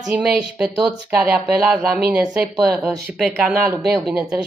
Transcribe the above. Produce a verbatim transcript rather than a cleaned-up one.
Mei și pe toți care apelați la mine să-i pă- și pe canalul meu, bineînțeles.